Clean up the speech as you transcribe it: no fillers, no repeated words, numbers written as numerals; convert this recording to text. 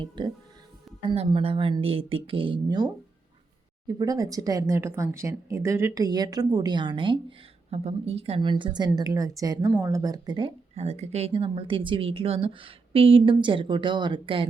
നമ്മുടെ വണ്ടി എത്തിക്കഴിഞ്ഞു. ഇവിടെ വെച്ചിട്ടായിരുന്നു കേട്ടോ ഫങ്ഷൻ. ഇതൊരു തിയേറ്ററും കൂടിയാണേ. അപ്പം ഈ കൺവെൻഷൻ സെൻറ്ററിൽ വെച്ചായിരുന്നു മോളുടെ ബർത്ത്ഡേ. അതൊക്കെ കഴിഞ്ഞ് നമ്മൾ തിരിച്ച് വീട്ടിൽ വന്നു. വീണ്ടും ചെറുക്കൂട്ടം ഉറക്കമായിരുന്നു.